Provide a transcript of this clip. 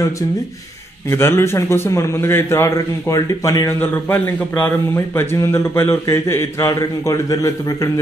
వచ్చింది. ఇంకా ధరల విషయానికి వస్తే మనం ముందుగా ఈ థర్డ్ రకం క్వాలిటీ 1200 రూపాయలు ఇంకా ప్రారంభమై 1800 రూపాయల వరకు అయితే ఈ థర్డ్ రకం క్వాలిటీ ధరలు అయితే ప్రకటన.